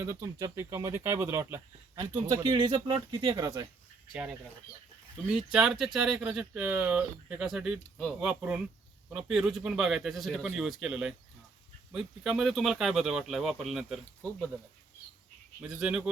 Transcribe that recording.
नंतर तुमच्या पिकामध्ये काय बदल वाटला आणि तुमचा केळीचा प्लॉट किती एकराचा आहे? 4 एकराचा प्लॉट. तुम्ही 4च्या 4 एकराच्या पिकासाठी वापरून पुन्हा पेरूची पण बाग आहे, त्याच्यासाठी पण यूज केलेला आहे. म्हणजे पिकामध्ये तुम्हाला काय बदल वाटलाय वापरल्यानंतर? खूप बदल आहे. म्हणजे जेणेकरून.